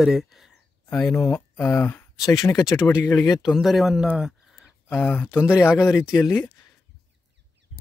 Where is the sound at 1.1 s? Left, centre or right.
Left.